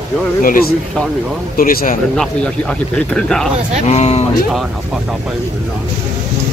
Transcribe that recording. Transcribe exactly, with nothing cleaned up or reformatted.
Ya, Nulis. Tulisan ya. Tulisan. Kena ya si A si B kena. Hmm. A apa apa ini kena.